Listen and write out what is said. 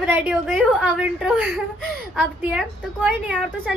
Ready हो गई हूँ, अब इंट्रो अब दिया तो कोई नहीं यार। तो चलिए।